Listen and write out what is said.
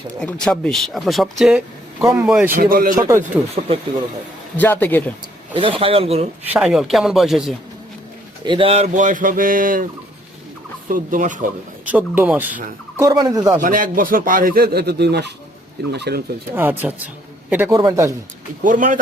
1,26,000। আপনার সবচেয়ে কম বয়সী এবং ছোট একটু। ছোট্ট একটি গরু হয়। যাতে কি এটা? এটা সাইওয়াল গরু। শাহিওয়াল। কেমন বয়স হয়েছে? এটার বয়স হবে 14 মাস হবে ভাই। 14 মাস। হ্যাঁ। কোরবানিতে তো আসবে। মানে এক বছর পার হয়েছে, এই তো 2 মাস 3 মাস এরকম চলছে। আচ্ছা আচ্ছা, এটা কোরবানিতে আসবে? কোরবানিতে।